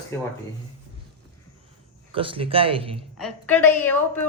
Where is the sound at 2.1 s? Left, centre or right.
Centre.